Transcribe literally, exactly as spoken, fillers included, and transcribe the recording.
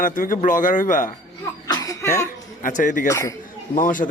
না, তুমি কি ব্লগার হইবা? হ্যাঁ, আচ্ছা এদিকে আসো মামার সাথে।